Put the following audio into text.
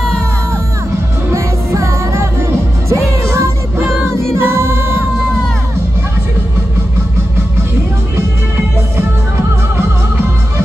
내 사랑은 지원이 뿐이다.